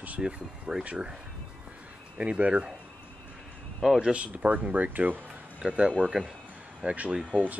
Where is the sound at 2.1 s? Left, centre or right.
Right.